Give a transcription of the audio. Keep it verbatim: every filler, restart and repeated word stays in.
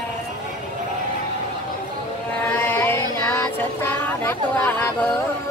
Nhà sân sao đại tua bơ.